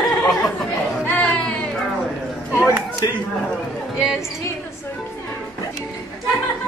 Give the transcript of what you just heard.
Hey! Oh, his teeth. Yeah, his teeth are so cute.